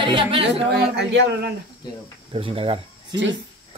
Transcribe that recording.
Al diablo lo anda. Pero sin cargar. Sí.